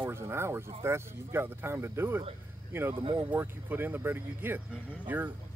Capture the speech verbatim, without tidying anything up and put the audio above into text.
And hours. If that's, you've got the time to do it, you know, the more work you put in, the better you get. Mm-hmm. You're.